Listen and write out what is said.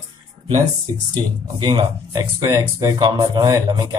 plus 16. ஓகேங்களா? X square x square காமனாக இருக்கனால எல்லாமே.